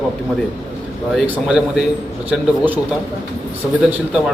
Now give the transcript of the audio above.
बाबतीमध्ये एक समाजामध्ये प्रचंड रोष होता, संवेदनशीलता.